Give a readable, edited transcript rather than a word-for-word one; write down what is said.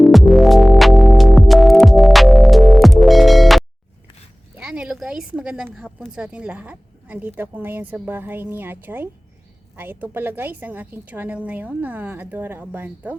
Yan, hello guys, magandang hapon sa atin lahat. Andito ako ngayon sa bahay ni Achay. Ito pala guys, ang aking channel ngayon na Adora Abanto.